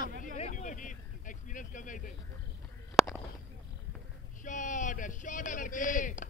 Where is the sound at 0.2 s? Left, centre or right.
Left.